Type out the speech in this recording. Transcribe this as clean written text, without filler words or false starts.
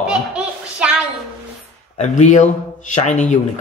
But it shines. A real shiny unicorn.